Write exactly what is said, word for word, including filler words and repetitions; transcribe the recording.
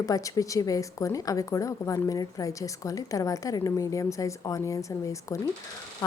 పచ్చిమిర్చి వేసుకొని అవి కూడా ఒక one minute fry చేసుకోవాలి. తర్వాత రెండు medium size onions వేసుకొని.